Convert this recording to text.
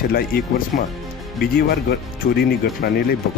છેલ્લા એક વર્ષમાં બીજી વાર ચોરીની ઘટનાને લઈ.